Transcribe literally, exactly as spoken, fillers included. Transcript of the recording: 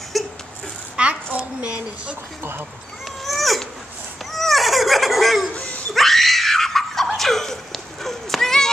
Act old manish. Go help him.